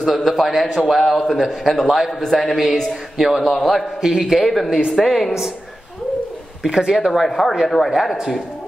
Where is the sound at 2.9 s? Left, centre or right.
Centre.